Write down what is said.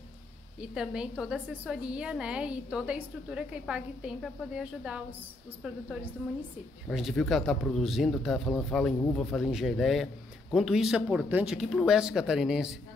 E também toda a assessoria, né, e toda a estrutura que a IPAG tem para poder ajudar os produtores do município. A gente viu que ela está produzindo, está falando, fala em uva, fala em geleia. Quanto isso é importante aqui para o oeste catarinense.